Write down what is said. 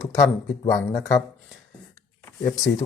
ทุกท่านผิดหวังนะครับ FC ทุก